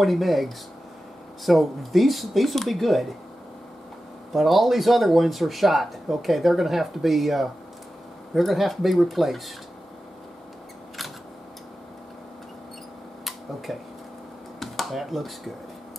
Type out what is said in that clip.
Megs. So these will be good. But all these other ones are shot. Okay, they're going to have to be replaced. Okay, that looks good.